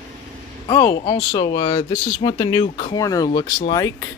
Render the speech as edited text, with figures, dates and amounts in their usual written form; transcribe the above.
Oh, also, this is what the new corner looks like.